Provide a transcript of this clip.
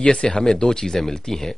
से हमें दो चीजें मिलती हैं।